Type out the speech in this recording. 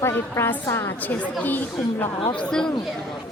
ไปปราสาทเชสกี้คุมลอฟซึ่ง